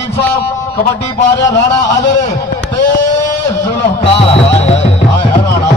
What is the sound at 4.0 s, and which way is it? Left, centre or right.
Speech, left.